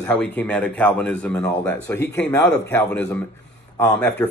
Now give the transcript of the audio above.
How he came out of Calvinism and all that. So he came out of Calvinism after